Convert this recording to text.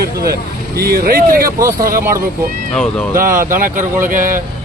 ಇರ್ತದೆ. ಈ ರೈತರಿಗೆ ಪ್ರೋತ್ಸಾಹ ಮಾಡಬೇಕು. ಹೌದು. ದನ ಕರುಗಳಿಗೆ.